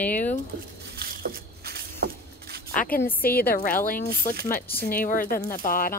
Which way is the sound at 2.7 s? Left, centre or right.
Left.